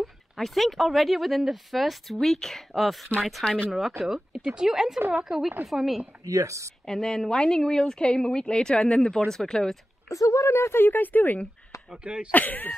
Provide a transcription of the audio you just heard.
I think already within the first week of my time in Morocco. Did you enter Morocco a week before me? Yes. And then Winding Wheels came a week later and then the borders were closed. So what on earth are you guys doing? Okay, so.